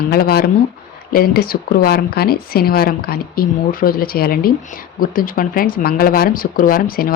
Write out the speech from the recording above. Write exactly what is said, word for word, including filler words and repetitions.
మంగళవారము లేదంటే శుక్రవారం కానీ శనివారం కానీ ఈ మూడు రోజులు చేయాలండి. గుర్తుంచుకోండి ఫ్రెండ్స్, మంగళవారం, శుక్రవారం, శనివారం.